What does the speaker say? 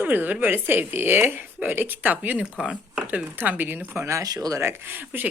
Ivır zıvır böyle sevdiği böyle kitap, unicorn. Tabii tam bir unicorn aşığı olarak bu şekilde.